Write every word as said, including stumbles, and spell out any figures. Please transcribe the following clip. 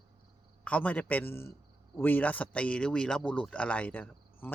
เขาไม่ได้เป็นวีรสตรีหรือวีรบุรุษอะไรนะครับ